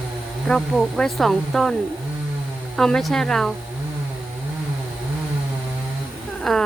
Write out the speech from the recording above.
เราปลูกไว้สองต้น เอาไม่ใช่เรา